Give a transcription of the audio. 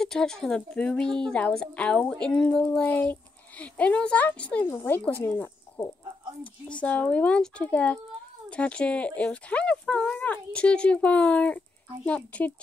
To touch the buoy that was out in the lake, and it was actually, the lake wasn't even that cold. So we went to go touch it. It was kind of far, not too, too far, not too.